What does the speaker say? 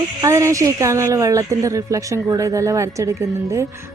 അതിനുശേഷം ഈ കാണുന്ന വെള്ളത്തിന്റെ റിഫ്ലക്ഷൻ കൂടെ ഇതെല്ലാം വരച്ചെടുക്കുന്നുണ്ട്.